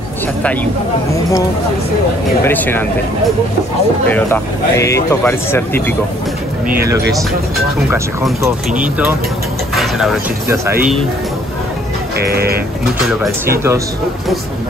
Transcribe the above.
Ya está ahí un humo impresionante. Pero está, esto parece ser típico. Miren lo que es. Es un callejón todo finito. Hacen las brochetitas ahí. Muchos localcitos.